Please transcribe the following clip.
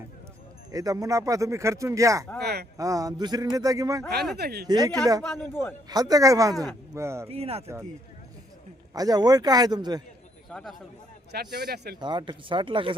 याचा मुनाफा तुम्ही खर्चून घ्या. हा, आणि दुसरी नेता की मग? हा, नेता की. हे इकल्या हात काय बांधून बर. अच्छा, वय काय आहे तुमचं? 60च्या वर असेल. 60 लाख.